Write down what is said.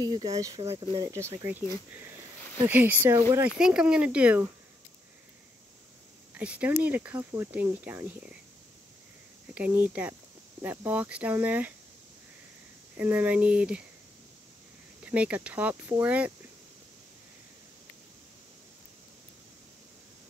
You guys for like a minute, just like right here. Okay, so what I think I'm gonna do, I still need a couple of things down here. Like I need that box down there, and then I need to make a top for it.